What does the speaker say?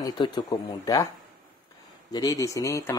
Itu cukup mudah. Jadi di sini teman.